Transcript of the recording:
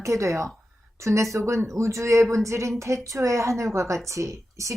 되어 두뇌 속은 우주의 본질인 태초의 하늘과 같이.